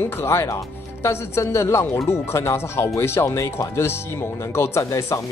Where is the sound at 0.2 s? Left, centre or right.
Left.